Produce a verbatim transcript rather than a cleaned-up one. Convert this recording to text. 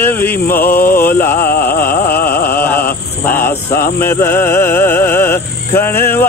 भी मौला आसा में रखण।